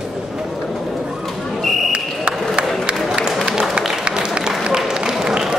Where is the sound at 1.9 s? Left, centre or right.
Right.